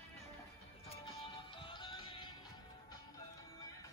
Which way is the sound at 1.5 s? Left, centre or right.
Centre.